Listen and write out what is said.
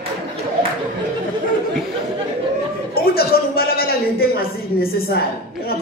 Umuntu akhona ukubalabala ngento engasi necessary.